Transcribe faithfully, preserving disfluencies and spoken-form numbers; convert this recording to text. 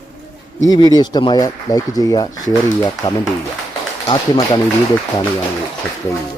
ഈ വീഡിയോ ഇഷ്ടമായ ലൈക്ക് ചെയ്യുക, ഷെയർ ചെയ്യുക, കമൻറ്റ് ചെയ്യുക. ആദ്യമായിട്ടാണ് ഈ വീഡിയോ കാണുകയാണെങ്കിൽ സബ്സ്ക്രൈബ് ചെയ്യുക.